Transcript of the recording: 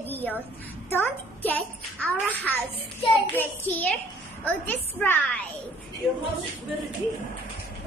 Videos. Don't get our house right here or this right. Your house is very big.